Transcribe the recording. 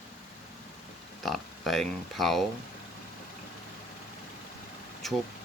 ตัดแต่งเผา ชุบ